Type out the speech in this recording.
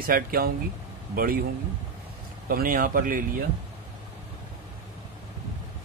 Side क्या होंगी, बड़ी होंगी। तो हमने यहाँ पर ले लिया।